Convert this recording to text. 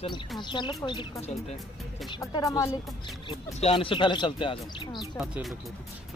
चलो। हाँ चलो, कोई दिक्कत नहीं। चलते हैं। और तेरा मालिक उसके आने से पहले चलते हैं, आ जाओ। हाँ, चल। हाँ, चलो।